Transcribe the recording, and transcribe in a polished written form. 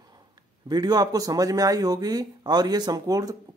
Video आपको समझ में आई होगी और ये समकोण।